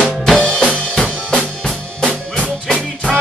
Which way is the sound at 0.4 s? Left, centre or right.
Left.